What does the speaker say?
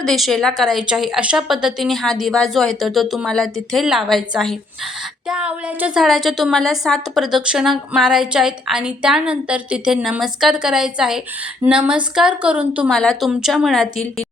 दिशेला करायची आहे. अशा पद्धतीने हा दिवा जो आहे तर तो तुम्हाला तिथे लावायचा आहे. त्या आवळ्याच्या झाडाच्या तुम्हाला 7 प्रदक्षिणा मारायच्या आहेत आणि त्यानंतर तिथे नमस्कार करायचा आहे. नमस्कार करून तुम्हाला तुमच्या मनातील.